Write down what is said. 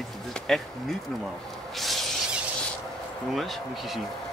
Het is echt niet normaal. Jongens, moet je zien.